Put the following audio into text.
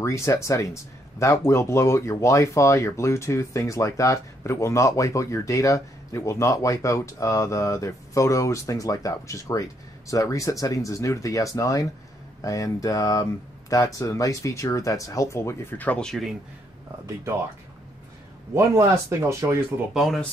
Reset settings. That will blow out your Wi-Fi, your Bluetooth, things like that, but it will not wipe out your data. It will not wipe out the photos, things like that, which is great. So that reset settings is new to the S9, and that's a nice feature that's helpful if you're troubleshooting the dock. One last thing I'll show you is a little bonus.